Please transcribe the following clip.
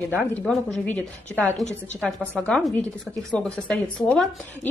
Да, где ребенок уже видит, читает, учится читать по слогам, видит, из каких слогов состоит слово, и